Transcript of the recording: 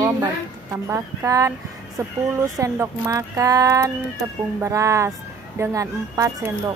Baru kita tambahkan 10 sendok makan tepung beras dengan 4 sendok.